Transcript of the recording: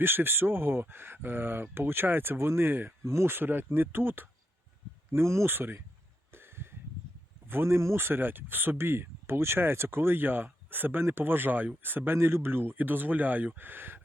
Більше всього, получається, вони мусорять не тут, не в мусорі. Вони мусорять в собі. Получається, коли я себе не поважаю, себе не люблю і дозволяю.